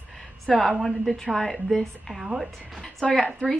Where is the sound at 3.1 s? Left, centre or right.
Centre.